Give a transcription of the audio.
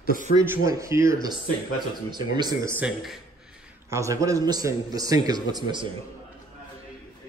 The fridge went here, the sink, that's what's missing. We're missing the sink. I was like, what is missing? The sink is what's missing.